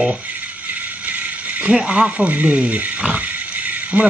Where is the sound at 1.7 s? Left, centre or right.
Centre.